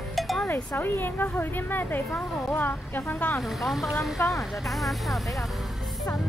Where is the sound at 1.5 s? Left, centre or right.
Left.